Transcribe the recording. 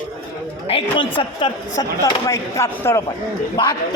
69, 70 रुपये, 71 रुपये, 72.